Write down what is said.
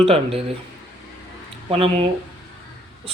అండి ఇది. మనము.